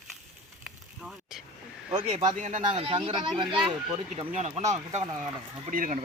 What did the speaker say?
Okay, பார்த்தீங்கன்னா நாங்கள் சங்கரச்சி வந்து பொரிச்சிட்டோம். இங்கே கொண்டாங்க, கிட்ட கொண்டாங்க, எப்படி இருக்கணும்.